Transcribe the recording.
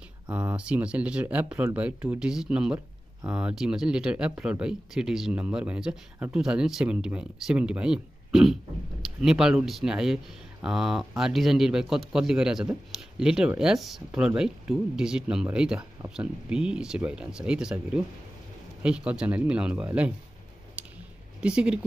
सीमा चाहिँ letter F followed by two digit number, डीमा चाहिँ letter F followed by three digit number भनेको छ। 2070मा है। Nepal Road Dictionary are designed by कतिले गरिरहेको छ त? Letter S followed by two digit number है त। Option B is right answer है त साथीहरू है। कतिजनाले मिलाउनु भयो होला है। त्यसै गरी।